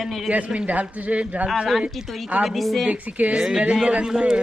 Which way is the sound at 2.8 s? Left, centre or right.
Right.